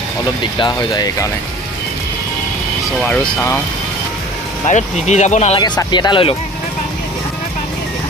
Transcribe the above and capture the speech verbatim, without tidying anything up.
অলপ দিগদাৰ হৈ যায় সেইকাৰণে। চ' আৰু চাওঁ বাইদেউ, তিতি যাব নালাগে, ছাতি এটা লৈ লওক।